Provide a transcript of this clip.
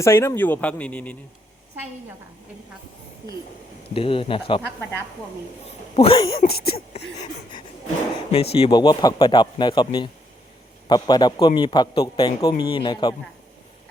ใส่น้ำอยู่บ่ผักนี่นี่นี่ ใช่เจ้าค่ะ เป็นผักที่ เด้อนะครับ ผักประดับพวกนี้ แม่ชีบอกว่าผักประดับนะครับนี่ ผักประดับก็มีผักตกแต่งก็มีนะครับ แม่นค่ะ